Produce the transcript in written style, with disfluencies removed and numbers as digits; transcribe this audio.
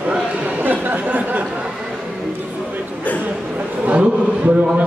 Arnaud, tu peux le ramasser.